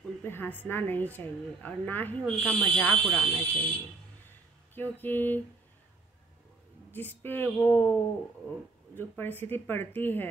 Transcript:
उन पर हंसना नहीं चाहिए और ना ही उनका मजाक उड़ाना चाहिए, क्योंकि जिस पे वो जो परिस्थिति पड़ती है।